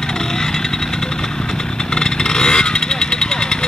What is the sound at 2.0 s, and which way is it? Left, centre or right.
Vehicle, centre.